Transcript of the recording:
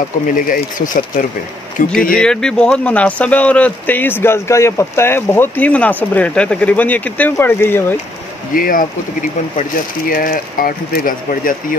आपको मिलेगा 170 रुपये, क्योंकि ये रेट भी बहुत मुनासिब है और 23 गज का ये पत्ता है, बहुत ही मुनासिब रेट है। तकरीबन ये कितने में पड़ गई है भाई? ये आपको तकरीबन पड़ जाती है 8 रुपये गज पड़ जाती है।